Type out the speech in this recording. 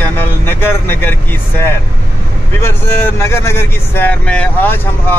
Channel नगर नगर की सैर। Viewers, नगर नगर की सैर में आज हम।